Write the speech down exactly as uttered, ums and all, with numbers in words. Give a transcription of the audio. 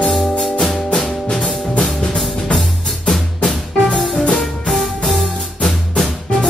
(no speech)